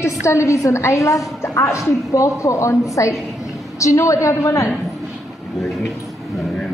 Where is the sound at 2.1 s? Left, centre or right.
Left.